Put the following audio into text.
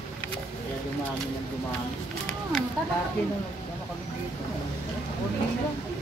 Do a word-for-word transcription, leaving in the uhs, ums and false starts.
Kaya dumami ng dumami. Hmm, Dati nung ano kami dito, konti lang.